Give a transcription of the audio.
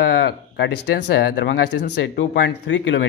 का डिस्टेंस है दरभंगा स्टेशन से 2.3 किलोमीटर।